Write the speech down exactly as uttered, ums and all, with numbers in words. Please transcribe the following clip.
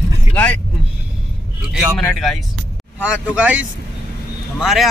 Guys एक minute guys. हाँ तो गाइस हमारे।